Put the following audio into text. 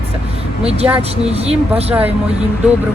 Ми вдячні їм, бажаємо їм доброго.